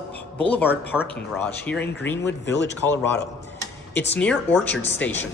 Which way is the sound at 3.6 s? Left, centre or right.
Centre.